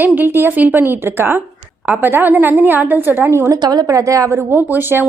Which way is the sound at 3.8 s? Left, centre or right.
Right.